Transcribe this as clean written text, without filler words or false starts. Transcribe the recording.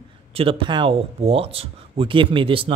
to the power of what will give me this